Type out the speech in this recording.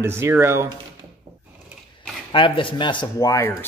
To zero. I have this mess of wires.